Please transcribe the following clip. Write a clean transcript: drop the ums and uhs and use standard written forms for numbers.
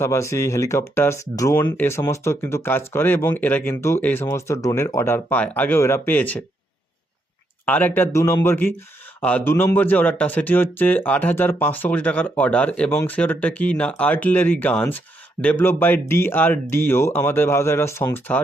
পাশাপাশি helicopters, drone এ সমস্ত কিন্তু কাজ করে এবং এরা কিন্তু এই সমস্ত ড্রোনের অর্ডার পায়, আগেও এরা পেয়েছে। আর একটা 2 নম্বর কি, 2 নম্বর যে অর্ডারটা সেটি হচ্ছে 8,500 কোটি টাকার অর্ডার এবং সেই অর্ডারটা কি না artillery guns develop by DRDO, আমাদের ভারতের একটা সংস্থা।